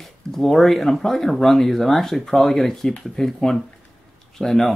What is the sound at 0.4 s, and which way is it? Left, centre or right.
Speech, centre.